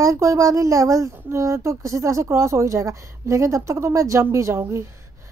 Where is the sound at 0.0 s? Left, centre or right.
Right.